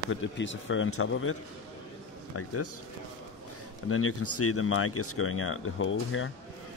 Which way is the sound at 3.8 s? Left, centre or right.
Left.